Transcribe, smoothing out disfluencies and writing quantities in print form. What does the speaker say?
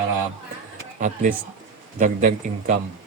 Para at least dagdag income.